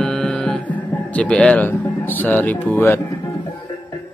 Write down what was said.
JBL 1000 watt.